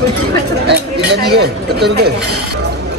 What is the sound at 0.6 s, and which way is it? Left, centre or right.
Speech, right.